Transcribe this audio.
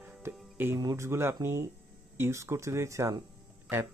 তো এই মোডসগুলো আপনি ইউজ করতে যদি চান অ্যাপ।